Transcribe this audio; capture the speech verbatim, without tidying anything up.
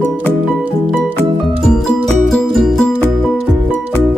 (no speech)